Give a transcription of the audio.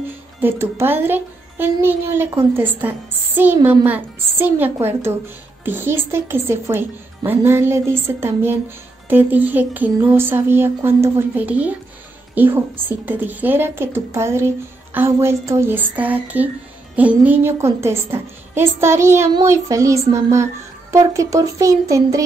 De tu padre? El niño le contesta: sí, mamá, sí me acuerdo. Dijiste que se fue. Manán le dice también: te dije que no sabía cuándo volvería. Hijo, si te dijera que tu padre ha vuelto y está aquí. El niño contesta: estaría muy feliz, mamá, porque por fin tendría